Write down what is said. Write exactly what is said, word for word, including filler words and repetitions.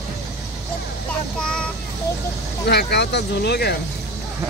টাকা। কাউ তা ঝোলো কেন?